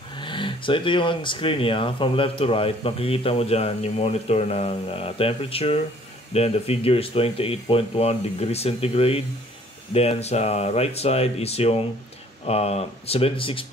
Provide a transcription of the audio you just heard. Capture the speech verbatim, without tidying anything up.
So ito yung screen niya, from left to right, makikita mo dyan yung monitor ng uh, temperature. Then the figure is twenty-eight point one degrees centigrade. Then sa right side is yung uh, seventy-six.